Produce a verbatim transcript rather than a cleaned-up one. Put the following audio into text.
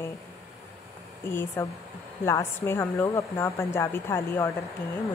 ये सब लास्ट में हम लोग अपना पंजाबी थाली ऑर्डर किए।